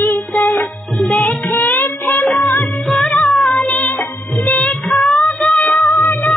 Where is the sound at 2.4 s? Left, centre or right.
Left.